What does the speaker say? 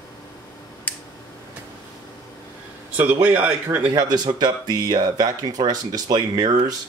So the way I currently have this hooked up, the vacuum fluorescent display mirrors